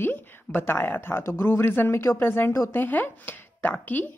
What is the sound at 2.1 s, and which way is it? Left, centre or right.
Speech, left.